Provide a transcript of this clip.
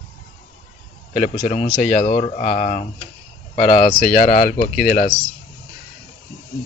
Que le pusieron un sellador para sellar algo aquí de las.